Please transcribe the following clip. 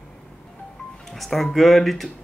Astaga, di.